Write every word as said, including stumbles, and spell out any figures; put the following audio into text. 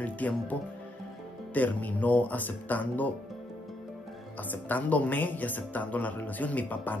El tiempo terminó aceptando, aceptándome y aceptando la relación. Mi papá.